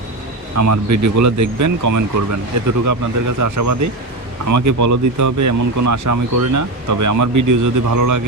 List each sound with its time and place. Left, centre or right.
0.5 s speech: right